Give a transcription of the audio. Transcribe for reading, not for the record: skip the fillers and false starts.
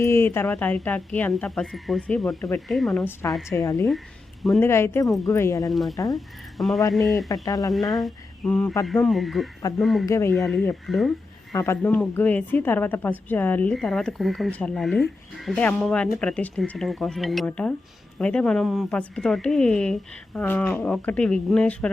తర్వాత అరిటాక్కి అంతా పసుపు పూసి బొట్టు పెట్టి మనం స్టార్ట్ చేయాలి. ముందుగా అయితే ముగ్గు వేయాలన్నమాట. అమ్మవారిని పెట్టాలన్నా పద్మం ముగ్గే వేయాలి ఎప్పుడు. ఆ పద్మం ముగ్గు వేసి తర్వాత పసుపు చల్లి తర్వాత కుంకుమ చల్లాలి. అంటే అమ్మవారిని ప్రతిష్ఠించడం కోసం అనమాట. అయితే మనం పసుపుతోటి ఒకటి విఘ్నేశ్వరుడు.